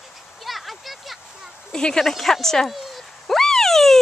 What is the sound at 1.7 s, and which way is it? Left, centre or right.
Speech, centre.